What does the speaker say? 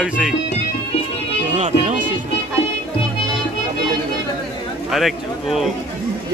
सही दोनों आते ना उस चीज में। अरे वो।